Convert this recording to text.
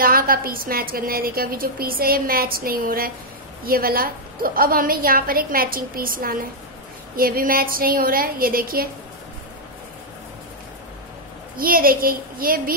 यहाँ का piece match करना है। देखिए अभी जो पीस है ये मैच नहीं हो रहा है, ये वाला। तो अब हमें यहाँ पर एक मैचिंग पीस लाना है। ये भी मैच नहीं हो रहा है, ये देखिए, ये देखिए, ये भी।